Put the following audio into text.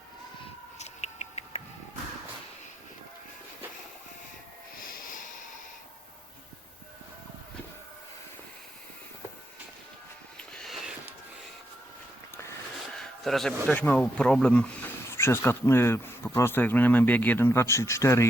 Teraz jakby ktoś miał problem po prostu jak zmienimy bieg 1, 2, 3, 4.